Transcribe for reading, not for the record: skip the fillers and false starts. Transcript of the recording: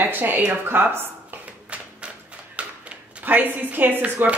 Action, Eight of Cups. Pisces, Cancer, Scorpio.